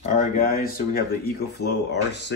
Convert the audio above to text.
All right, guys, so we have the EcoFlow R6.